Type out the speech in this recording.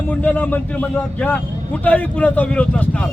मुंडेला मंत्रिमंडळात घ्या, कुठेही कुणाचा विरोध नसणार.